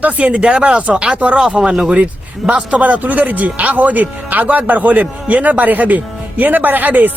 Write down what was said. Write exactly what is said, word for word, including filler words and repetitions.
তো CNG driver আছো, আ তোমার অপমান নগরীর বাস্তবতা তুলি ধরেছি। আ হদির আগো একবার হইলেম ইয়েনে বাড়ি খাবি, ইয়েনে বাড়ি খাবে।